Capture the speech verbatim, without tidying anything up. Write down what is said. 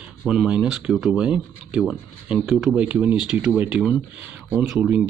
one minus Q two by Q one, and Q two by Q one is T two by T one. On solving.